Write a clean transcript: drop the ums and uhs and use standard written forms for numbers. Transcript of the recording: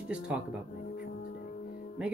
Just talk about Megatron today.